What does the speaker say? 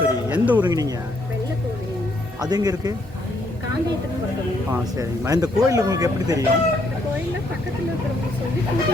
சரி, எந்த ஊருங்க நீங்கள்? அது எங்கே இருக்குது? காங்கேயத்துக்கு பக்கம். ஆ சரிங்கம்மா. இந்த கோயில் உங்களுக்கு எப்படி தெரியும்? இந்த கோயிலில் பக்கத்தில் இருக்கிறவங்க சொல்லி.